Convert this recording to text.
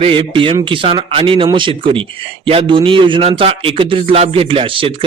PM किसान आणि नमो शेतकरी या दोन्ही योजनांचा एकत्रित लाभ घेतल्यास शेतकरी.